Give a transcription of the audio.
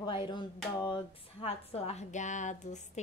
Iron Dogs, ratos largados, tem.